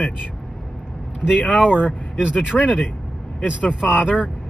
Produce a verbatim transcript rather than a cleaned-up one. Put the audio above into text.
The hour is the Trinity. It's the Father,